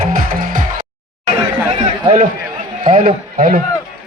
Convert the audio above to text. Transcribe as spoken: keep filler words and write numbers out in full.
Hello hello hello.